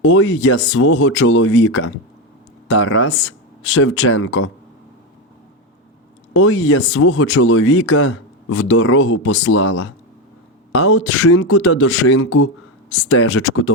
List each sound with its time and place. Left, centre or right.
0.0 s speech: left
6.3 s speech: left